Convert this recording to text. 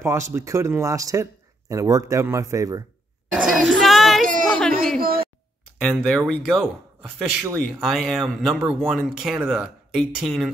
Possibly could in the last hit, and it worked out in my favor. Nice, Bonnie. And there we go. Officially, I am number 1 in Canada, 18 and